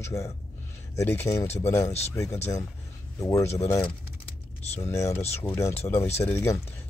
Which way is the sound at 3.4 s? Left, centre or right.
Left.